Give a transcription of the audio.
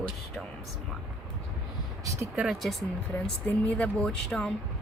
Storm sticker వచ్చేసింది friends. దీని మీద బోట్ స్టామ్.